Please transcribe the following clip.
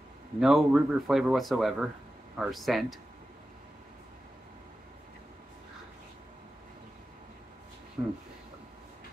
No root beer flavor whatsoever, or scent.